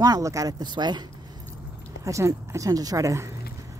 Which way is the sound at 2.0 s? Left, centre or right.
Right.